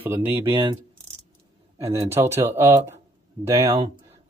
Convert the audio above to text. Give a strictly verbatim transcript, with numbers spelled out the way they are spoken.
For the knee bend, and then toe tilt up, down.